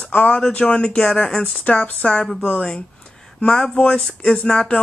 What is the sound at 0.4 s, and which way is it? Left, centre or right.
Speech, left.